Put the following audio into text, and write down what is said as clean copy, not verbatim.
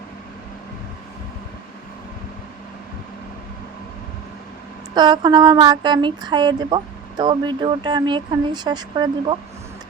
তো এখন আমার মাকে আমি খাইয়ে দেব। তো ভিডিওটা আমি এখানেই শেষ করে দিব।